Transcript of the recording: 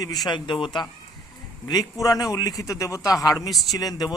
বিষয়ক দেবতা। গ্রিক পুরাণে উল্লিখিত দেবতা হার্মিস ছিলেন।